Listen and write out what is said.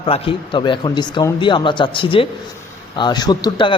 রাখি, তবে এখন ডিসকাউন্ট দিয়ে আমরা চাচ্ছি যে 70 টাকা।